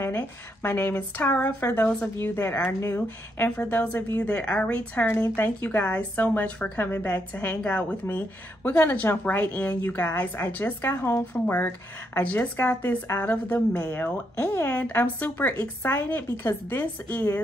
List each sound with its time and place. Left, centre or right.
0.0 s speech: left
3.4 s speech: left
7.3 s speech: centre
8.6 s speech: left